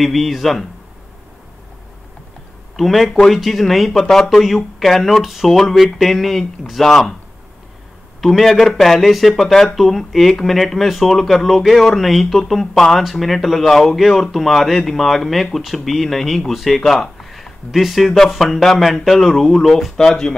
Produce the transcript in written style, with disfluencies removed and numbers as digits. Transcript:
Revision. तुम्हें कोई चीज नहीं पता तो you can not solve it in exam. तुम्हें अगर पहले से पता है तुम 1 मिनट में सोल्व कर लोगे, और नहीं तो तुम 5 मिनट लगाओगे और तुम्हारे दिमाग में कुछ भी नहीं घुसेगा। This is the fundamental rule of the geometry.